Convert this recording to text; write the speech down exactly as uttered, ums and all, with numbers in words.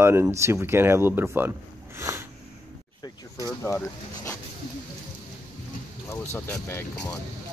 And see if we can't have a little bit of fun. Picture for her daughter. Oh, it's not that bad. Come on.